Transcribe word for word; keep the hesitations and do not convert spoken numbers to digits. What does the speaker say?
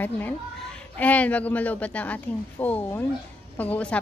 Apartment. And bago malobat ang ating phone, pag-uusapan.